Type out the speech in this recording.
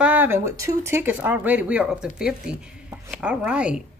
And with 2 tickets already, we are up to 50. All right.